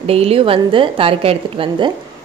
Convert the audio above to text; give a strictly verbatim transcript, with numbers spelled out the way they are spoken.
டெய்லியும் வந்து தாரிக்காய் எடுத்துகிட்டு வந்து.